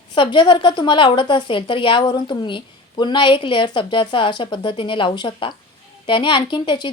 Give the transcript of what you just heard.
सब्जा जर का तुम्हाला आवडत असेल तर यावरून तुम्ही पुन्हा एक लेअर सब्जाचा अशा पद्धतीने लावू शकता, त्याने आणखीन त्याची.